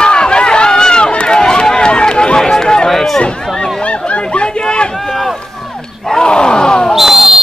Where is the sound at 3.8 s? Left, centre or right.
Left.